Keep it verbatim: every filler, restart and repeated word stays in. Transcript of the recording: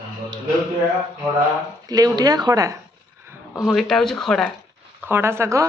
ଲେଉଟିଆ, ଖଡ଼ା। ଲେଉଟିଆ, ଖଡ଼ା। ଓହୋ, ଏଇଟା ହେଉଛି ଖଡ଼ା, ଖଡ଼ା ଶାଗ।